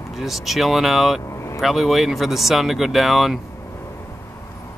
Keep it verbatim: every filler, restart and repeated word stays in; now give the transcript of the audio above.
Just chilling out, probably waiting for the sun to go down.